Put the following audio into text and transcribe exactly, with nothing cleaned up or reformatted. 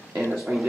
And it's been